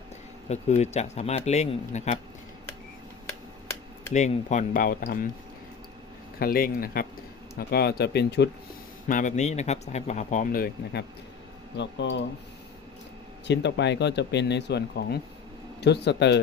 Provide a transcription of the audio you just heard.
ก็คือจะสามารถเร่งนะครับ เร่งผ่อนเบาตาม คันเร่งนะครับ แล้วก็จะเป็นชุด มาแบบนี้นะครับซ้ายขวาพร้อมเลยนะครับ แล้วก็ ชิ้นต่อไปก็จะเป็นในส่วนของ ชุดสเตอร์